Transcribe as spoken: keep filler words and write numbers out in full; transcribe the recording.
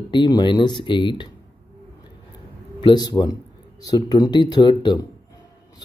Thirty minus eight plus one. So twenty-third term.